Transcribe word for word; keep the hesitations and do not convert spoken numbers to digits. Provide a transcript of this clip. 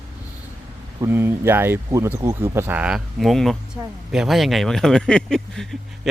คุณยายพูดมาสักครู่คือภาษามงเนาะ ใช่ แปลว่ายังไงบ้างครับ